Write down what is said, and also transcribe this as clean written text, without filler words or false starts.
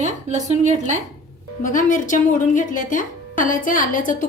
लसूण घेतलाय. बघा, मिरच्या मोडून घेतल्या त्या घालायच्या. आल्याचा.